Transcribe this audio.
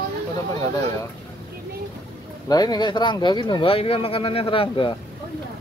Oh, sampai nggak tahu ya. Lah ini kayak serangga gini, Mbak. Ini kan makanannya serangga. Oh iya.